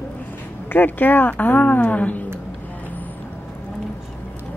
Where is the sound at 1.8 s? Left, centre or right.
Left.